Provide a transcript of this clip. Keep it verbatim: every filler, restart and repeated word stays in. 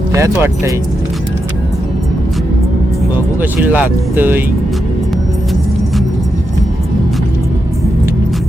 त्याच वाटतंय. बघू कशी लागतय.